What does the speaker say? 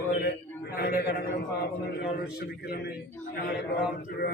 പോലെ ഞങ്ങളുടെ കടങ്ങളും പാപങ്ങളും ഞങ്ങളോട് ക്ഷമിക്കണമേ. ഞങ്ങളെ പ്രലോഭനത്തിൽ.